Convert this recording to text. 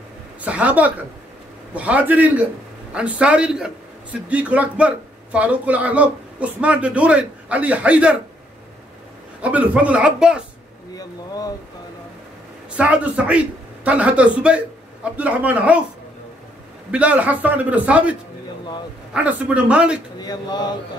சஹாபாக்கள், முஹாஜிரீன்கள், அன்சாரீன்கள், சித்திகுல் அக்பர், ஃபாரூக்குல் ஆலம், உஸ்மான் நூரைன், அலி Hyder, Abul ஃபழ்ல் Abbas, Saad Saeed, Talha Zubair, Abdul Rahman Auf, Bilal Hassan ibn Thabit, Anas ibn Malik.